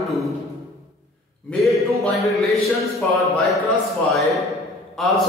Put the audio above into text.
To make two binary relations for y cross y, also.